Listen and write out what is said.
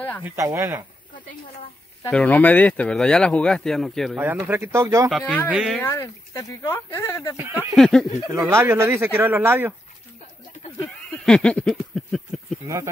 Sí, está buena. Pero no me diste, ¿verdad? Ya la jugaste, ya no quiero. Allá ando un fresquito yo. Papi, sí. ¿Te picó? Yo sé que te picó. En los labios lo dice, quiero ver los labios. No, está